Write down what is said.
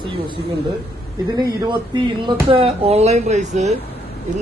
Using ഉണ്ട്. ഇതിന് ഇന്നത്തെ ഓൺലൈൻ പ്രൈസ്.